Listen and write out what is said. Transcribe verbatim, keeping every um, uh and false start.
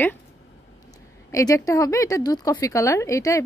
এই যে একটা হবে, এটা দুধ কফি কালার এটা।